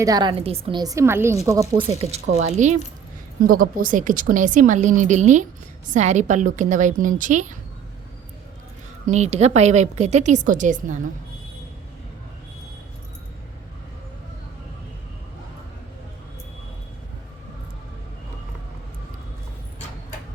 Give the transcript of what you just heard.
దారాన్ని తీసుకునేసి మళ్ళీ ఇంకొక పూస ఎక్కించుకోవాలి. ఇంకొక పూస ఎక్కించుకునేసి మళ్ళీ నీడిల్ని శారీ పళ్ళు కింద వైపు నుంచి నీట్గా పై వైపుకి అయితే తీసుకొచ్చేసినాను.